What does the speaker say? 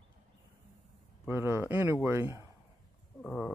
But anyway,